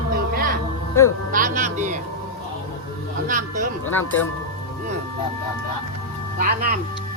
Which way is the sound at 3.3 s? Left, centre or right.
Right.